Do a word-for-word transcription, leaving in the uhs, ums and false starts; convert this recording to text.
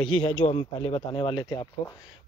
यही है जो हम पहले बताने वाले थे आपको।